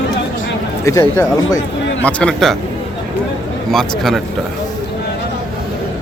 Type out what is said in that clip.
এটা এটা আলম ভাই, মাঝখানেরটা, মাঝখানেরটা।